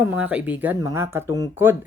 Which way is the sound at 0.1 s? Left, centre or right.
Centre.